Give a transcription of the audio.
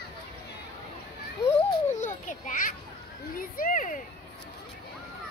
Ooh, look at that lizard.